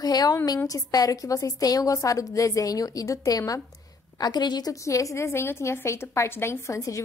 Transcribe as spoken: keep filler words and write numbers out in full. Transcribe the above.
Realmente espero que vocês tenham gostado do desenho e do tema. Acredito que esse desenho tenha feito parte da infância de